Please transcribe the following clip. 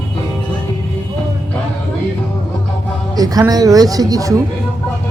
এখানে রয়েছে কিছু।